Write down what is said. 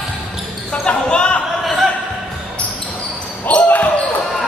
11號啊！